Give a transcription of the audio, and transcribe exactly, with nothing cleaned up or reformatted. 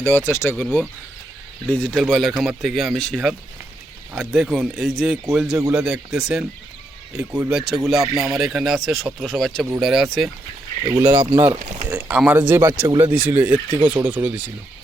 দেওয়ার চেষ্টা করব ডিজিটাল ব্রয়লার খামার থেকে আমি শিহাব। আর দেখুন, এই যে কোয়েল যেগুলো দেখতেছেন, এই কোয়েল বাচ্চাগুলো আপনার আমার এখানে আছে সতেরোশো বাচ্চা ব্রুডারে আছে। এগুলার আপনার আমার যে বাচ্চাগুলো দিছিল এর থেকেও ছোটো ছোটো দিছিল।